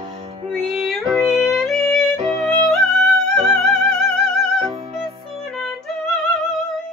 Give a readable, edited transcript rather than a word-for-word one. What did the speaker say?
We really know our worth, the sun and I.